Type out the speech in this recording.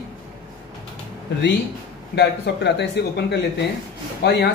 Redirector software आता है, इसे ओपन कर लेते हैं और यहाँ।